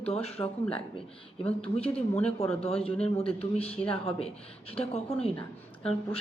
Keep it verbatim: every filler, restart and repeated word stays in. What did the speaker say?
দশ রকম লাগবে। এবং তুমি যদি মনে করো দশ জনের মধ্যে তুমি সেরা হবে, সেটা কখনোই না, কারণ।